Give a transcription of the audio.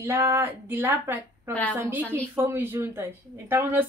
De lá para Moçambique, fomos juntas. Então o nosso